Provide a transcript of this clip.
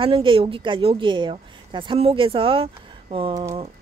하는 게 여기까지 여기에요. 자, 삽목에서.